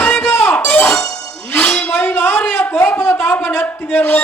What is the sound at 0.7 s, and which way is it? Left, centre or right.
Music, centre.